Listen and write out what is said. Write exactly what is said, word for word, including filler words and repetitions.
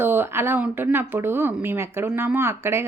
So అలా ఉంటున్నప్పుడు మేము ఎక్కడున్నామో అక్కడే.